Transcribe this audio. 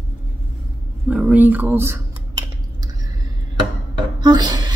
My wrinkles. Okay.